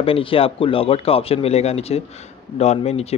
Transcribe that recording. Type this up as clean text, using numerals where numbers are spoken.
पे नीचे आपको लॉगआउट का ऑप्शन मिलेगा, नीचे डाउन में नीचे।